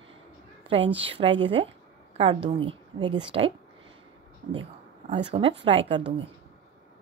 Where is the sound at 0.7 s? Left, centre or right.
Right.